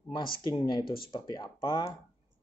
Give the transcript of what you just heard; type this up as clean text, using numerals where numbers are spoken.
Maskingnya itu seperti apa.